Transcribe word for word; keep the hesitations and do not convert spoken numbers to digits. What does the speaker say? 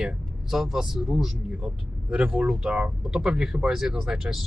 Co Was różni od Revoluta? Bo to pewnie chyba jest jedno z najczęstszych.